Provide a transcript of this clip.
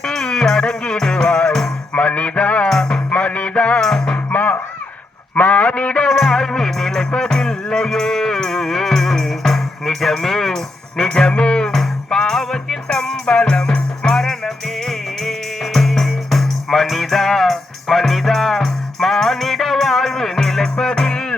அடங்கிடுவாய். மனிதா மனிதா மானிட வாழ்வு நிலைப்பதில்லையே. நிஜமே நிஜமே பாவத்தின் சம்பளம் மரணமே. மனிதா மனிதா மானிட வாழ்வு நிலைப்பதில்லை.